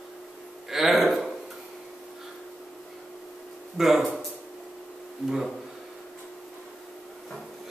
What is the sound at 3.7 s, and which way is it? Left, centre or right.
Speech, centre.